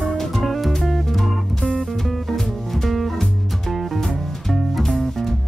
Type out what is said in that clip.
(no speech)